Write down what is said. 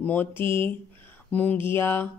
मोती, मूंगिया।